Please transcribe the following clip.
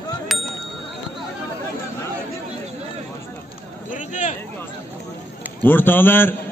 O'rtoqlar.